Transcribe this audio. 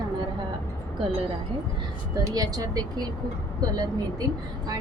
जाणार हा कलर आहे. तर याच्यात देखील खूप कलर मिळतील. आणि